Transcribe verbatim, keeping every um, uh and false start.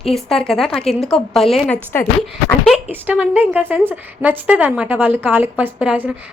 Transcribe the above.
ఇస్తారు కదా, నాకు ఎందుకో భలే నచ్చుతుంది. అంటే ఇష్టం అంటే ఇంకా సెన్స్ నచ్చుతుంది అనమాట. వాళ్ళు కాళ్ళకి పసుపు రాసిన.